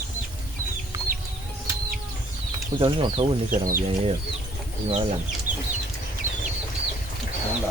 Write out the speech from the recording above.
ဟိုကြောင့်ကျွန်တော်ထုံးဝင်နေစတော့မပြန်ရဲဒီမှာလည်းလာ။